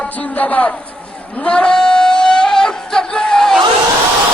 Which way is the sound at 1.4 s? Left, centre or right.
Centre.